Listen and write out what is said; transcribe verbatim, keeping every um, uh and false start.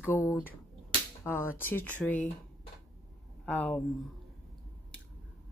Gold uh, tea tree um.